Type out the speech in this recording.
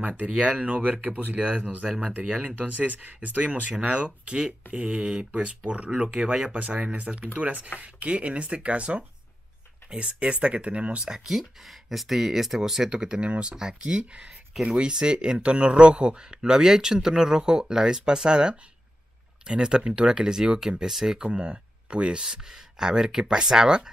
Material, no ver qué posibilidades nos da el material. Entonces estoy emocionado que pues por lo que vaya a pasar en estas pinturas, que en este caso es esta que tenemos aquí, este boceto que tenemos aquí, que lo hice en tono rojo. Lo había hecho en tono rojo la vez pasada, en esta pintura que les digo que empecé como pues a ver qué pasaba.